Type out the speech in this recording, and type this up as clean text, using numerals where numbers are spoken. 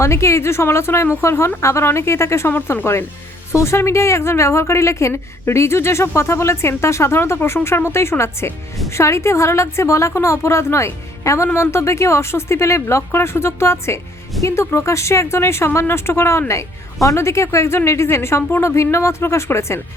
অনেকে রিজু সমালোচনায় মুখর হন, আবার অনেকেই তাকে সমর্থন করেন। সোশ্যাল মিডিয়ায় একজন ব্যবহারকারী লেখেন, রিজু যেসব কথা বলেছেন তা সাধারণত প্রশংসার মতোই শোনাচ্ছে। শাড়িতে ভালো লাগছে বলা কোনো অপরাধ নয়। এমন মন্তব্যে কেউ অস্বস্তি পেলে ব্লক করার সুযোগ তো আছে, কিন্তু প্রকাশ্যে একজনের সম্মান নষ্ট করা অন্যায়। অন্যদিকে কয়েকজন নেটিজেন সম্পূর্ণ ভিন্ন মত প্রকাশ করেছেন।